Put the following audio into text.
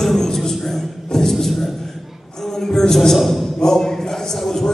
The rules, Mr. Graham. Please, Mr. Graham. I don't want to embarrass myself. Well, guys, I was working.